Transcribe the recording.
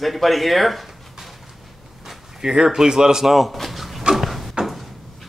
Is anybody here? If you're here, please let us know.